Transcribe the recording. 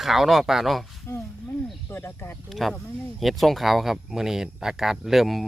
ขาวเนาะป้าเนาะ เออมันเปิดอากาศดู ครับ แล้วมันไม่ เห็ดทรงขาวครับมื้อนี้อากาศเริ่ม